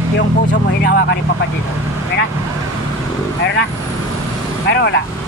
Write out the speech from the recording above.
Yung puso mo hinahawakan ni Papa Jesus. Okay na? Meron na? Meron wala?